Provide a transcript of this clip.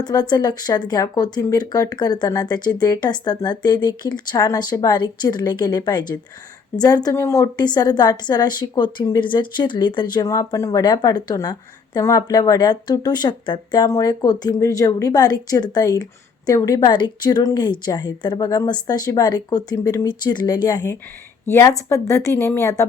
महत्त्वाचं लक्षात घ्या, कोथिंबीर कट करताना त्याचे देठ असतात ना, ते देखील छान असे बारीक चिरले गेले पाहिजेत. जर तुम्ही मोठीसर दाटसर अशी कोथिंबीर जर चिरली तर जेव्हा आपण वड्या पाडतो ना तेव्हा आपल्या वड्या तुटू शकतात. त्यामुळे कोथिंबीर जेवढी बारीक चिरता येईल तेवढी बारीक चिरून घ्यायची आहे. तर बघा, मस्त अशी बारीक कोथिंबीर मी चिरलेली आहे. याच पद्धतीने मी आता